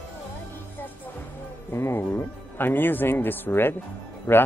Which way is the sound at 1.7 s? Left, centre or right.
Left.